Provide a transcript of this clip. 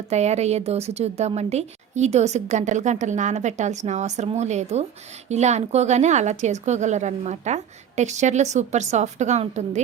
తయారయ్యే దోశ చూద్దామండి. ఈ దోశకు గంటలు గంటలు నానబెట్టాల్సిన అవసరమూ లేదు. ఇలా అనుకోగానే అలా చేసుకోగలరనమాట. టెక్స్చర్లో సూపర్ సాఫ్ట్గా ఉంటుంది.